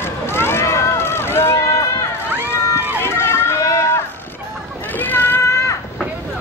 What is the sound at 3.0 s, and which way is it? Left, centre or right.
Run, left.